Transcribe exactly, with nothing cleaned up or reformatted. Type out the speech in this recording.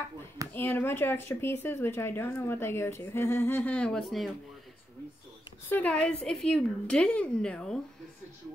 And a bunch of extra pieces, which I don't know what they go to. What's new? So guys, if you didn't know,